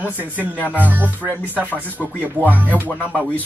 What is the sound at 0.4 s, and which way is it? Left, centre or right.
Speech, centre.